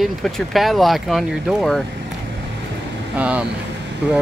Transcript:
Didn't put your padlock on your door.